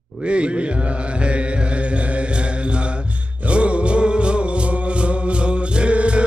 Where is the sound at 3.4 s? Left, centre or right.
Right.